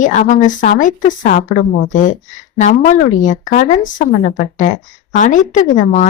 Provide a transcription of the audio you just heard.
அவங்க சமைத்து சாப்பிடும்போது நம்மளுடைய கடன் சம்பந்தப்பட்ட அனைத்து விதமான